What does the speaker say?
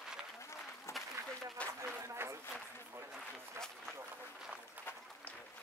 Die Bilder, was wir weiß ich jetzt nicht.